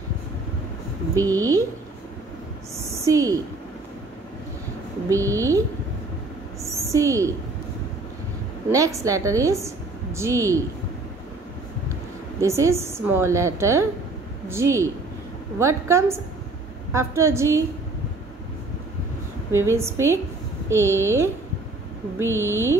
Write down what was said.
B, C, B, C. Next letter is G. This is small letter G. What comes after G? We will speak A, B.